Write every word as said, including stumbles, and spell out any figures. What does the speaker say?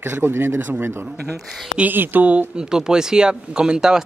Que es el continente en ese momento, ¿no? Uh-huh. Y, y tu, tu poesía, comentabas